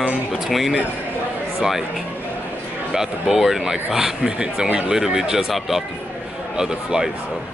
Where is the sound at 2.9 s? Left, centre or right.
Centre.